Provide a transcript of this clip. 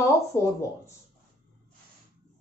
Of four walls.